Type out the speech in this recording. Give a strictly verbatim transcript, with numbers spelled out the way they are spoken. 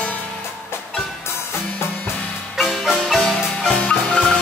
(no speech)